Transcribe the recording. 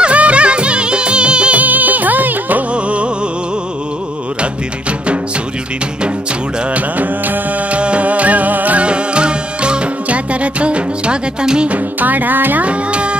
మహారాణి. ఓ రాత్రిలో సూర్యుడిని చూడాలా, జాతరతో స్వాగతమే పాడాలా.